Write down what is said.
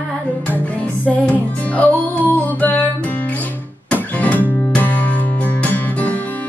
When they say it's over.